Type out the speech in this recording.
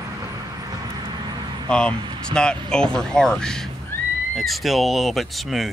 It's not over harsh. It's still a little bit smooth.